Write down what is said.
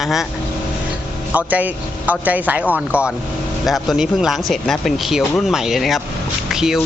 ฮะ เอาใจสายอ่อนก่อนนะครับ ตัวนี้เพิ่งล้างเสร็จนะ เป็นเคียวรุ่นใหม่เลยนะครับเคียว